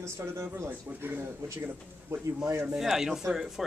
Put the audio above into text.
Start it over, like what you might or may not. Yeah, you know, for